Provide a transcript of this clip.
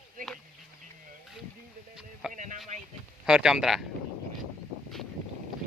เฮอจำตรา។